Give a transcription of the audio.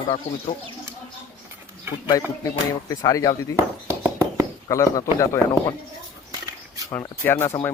રાખો મિત્રો. Foot by ફૂટની પણ એ વખતે સારી જ આવતી હતી, કલર નહોતો જતો એનો પણ. પણ અત્યારના સમયમાં.